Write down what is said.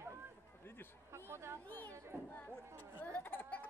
Видишь? 箱で遊んでる。